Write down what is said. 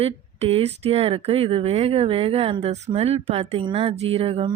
டேஸ்டியாக இருக்குது. இது வேக வேக அந்த ஸ்மெல் பார்த்திங்கன்னா ஜீரகம்,